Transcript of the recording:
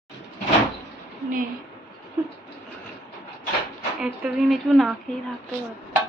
নে, একটা দিন একটু না খেয়েই থাকতে পারতাম।